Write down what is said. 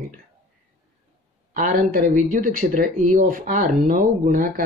R અંતરે વિદ્યુત ક્ષેત્ર ઈ ઓફ આર 9 ગુણાકાર.